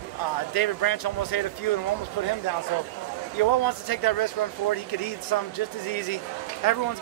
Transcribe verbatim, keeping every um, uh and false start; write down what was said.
Uh, David Branch almost ate a few and almost put him down. So Yoel wants to take that risk, run forward. He could eat some just as easy. Everyone's